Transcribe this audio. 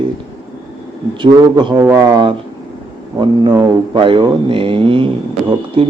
যোগ হওয়ার অন্য উপায়ও নেই। ভক্তি।